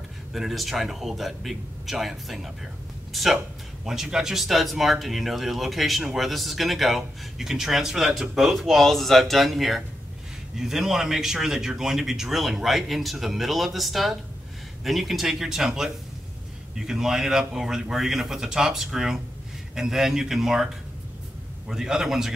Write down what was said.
Than it is trying to hold that big giant thing up here. So once you've got your studs marked and you know the location of where this is going to go, you can transfer that to both walls as I've done here. You then want to make sure that you're going to be drilling right into the middle of the stud. Then you can take your template, you can line it up over where you're going to put the top screw, and then you can mark where the other ones are